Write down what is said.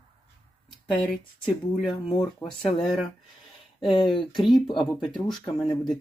Перець, цибуля, морква, селера, кріп або петрушка, в мене буде.